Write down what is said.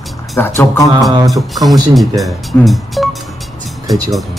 あ、直感か。直感を信じて、うん。絶対違うと思う。